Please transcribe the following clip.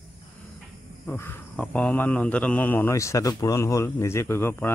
অকণমান অন্ততঃ মোৰ মনৰ ইচ্ছাটো পূৰণ হ'ল, নিজে কৰিব পৰা।